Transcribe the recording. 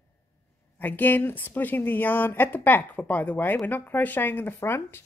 Again, splitting the yarn at the back, by the way. We're not crocheting in the front.